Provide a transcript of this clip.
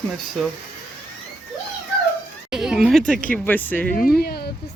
Не все. Ми такі в басейні.